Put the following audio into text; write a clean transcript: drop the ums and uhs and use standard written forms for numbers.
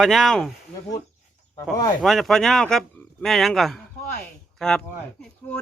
พ่อเงา แม่พูด ป้าพ้อย พ่อเงาครับ แม่หยังก่อน แม่พ้อย ครับ พ้อย แม่พุ